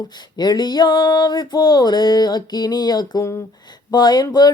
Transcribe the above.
எலியாவை போல அக்கினியாக்கும். பயன்படு.